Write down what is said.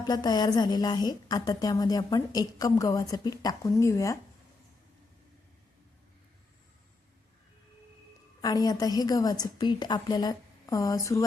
आपला तयार झालेला आहे. आता त्यामध्ये आपण 1 कप गव्हाचं पीठ टाकून घेऊया. आणि आता हे गव्हाचं पीठ आपल्याला सुरुवात.